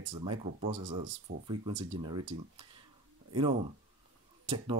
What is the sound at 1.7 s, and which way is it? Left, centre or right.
Speech, right.